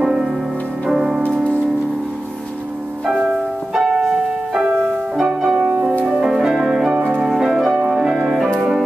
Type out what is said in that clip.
(no speech)